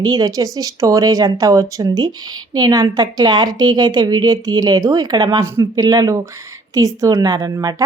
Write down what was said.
ఇది వచ్చేసి స్టోరేజ్ అంతా వచ్చింది. నేను అంత క్లారిటీగా అయితే వీడియో తీయలేదు, ఇక్కడ మా పిల్లలు తీస్తూ ఉన్నారనమాట.